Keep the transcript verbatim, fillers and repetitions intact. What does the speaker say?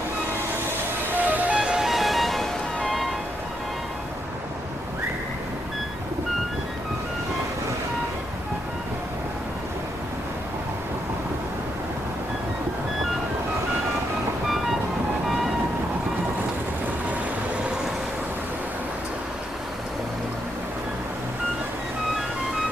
(no speech)